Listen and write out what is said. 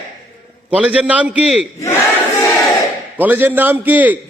কলেজের নাম কি? কলেজের নাম কি?